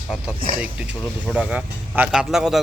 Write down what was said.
আর তার থেকে একটু ছোটো 200 টাকা। আর কাতলা কত?